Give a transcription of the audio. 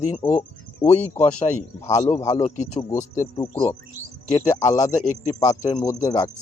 দিন ও ওই কসাই ভালো ভালো কিছু গোস্তের টুকরো কেটে আলাদা একটি পাত্রের মধ্যে রাখছে।